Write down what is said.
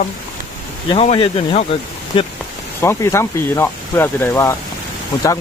ที่เฮามาเฮ็ดอยู่นี่เฮาก็เฮ็ด2 ปี 3 ปีเนาะเพื่อสิได้ว่า รู้จัก